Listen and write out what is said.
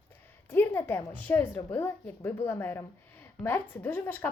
Твір на тему "Що я зробила, якби була мером". Мер — це дуже важка.